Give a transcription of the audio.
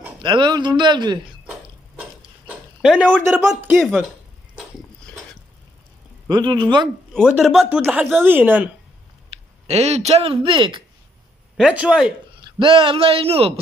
أنا ولد البلدي. أنا ولد ربط كيفك. ولد ربط؟ ولد ربط، ولد الحلفاوين أنا. إيه تشرف بيك. هات شوية. لا الله ينوب.